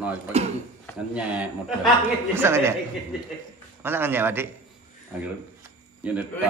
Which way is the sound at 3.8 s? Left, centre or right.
Centre.